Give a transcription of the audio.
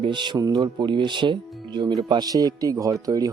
বেশ সুন্দর পরিবেশে জমির পাশে একটি ঘর তৈরি।